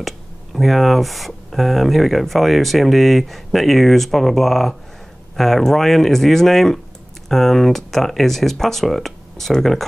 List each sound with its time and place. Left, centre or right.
0.0 s speech: centre